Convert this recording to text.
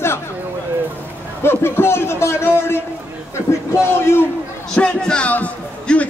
Out. But if we call you the minority, if we call you Gentiles, you